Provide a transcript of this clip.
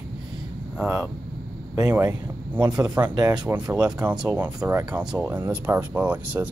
But anyway, one for the front dash, one for left console, one for the right console, and this power supply, like I said, is